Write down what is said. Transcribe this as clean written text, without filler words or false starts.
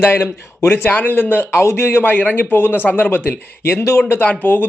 എന്തായാലും ഒരു ചാനലിൽ നിന്ന് ഔദ്യോഗികമായി ഇറങ്ങിപ്പോകുന്ന സന്ദർഭത്തിൽ എന്തുകൊണ്ട് താൻ പോകുന്നു?